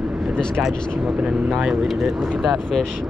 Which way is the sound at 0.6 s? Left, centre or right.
Right.